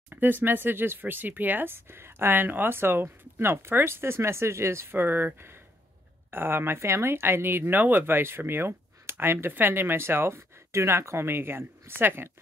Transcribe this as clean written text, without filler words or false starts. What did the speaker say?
This message is for CPS, and also, no, first this message is for my family. I need no advice from you. I am defending myself. Do not call me again. Second,